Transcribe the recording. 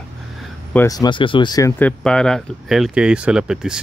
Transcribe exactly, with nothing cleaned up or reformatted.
Pues más que suficiente para el que hizo la petición.